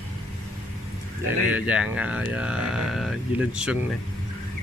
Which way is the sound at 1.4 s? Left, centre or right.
Centre.